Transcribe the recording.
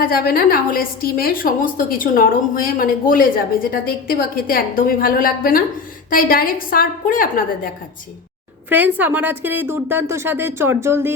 যাবে না, না হলে স্টিমে সমস্ত কিছু নরম হয়ে মানে গলে যাবে, যেটা দেখতে বা খেতে একদমই ভালো লাগবে না। তাই ডাইরেক্ট সার্ভ করে আপনাদের দেখাচ্ছি। ফ্রেন্ডস, আমার আজকের এই দুর্দান্ত স্বাদের চটজলদি।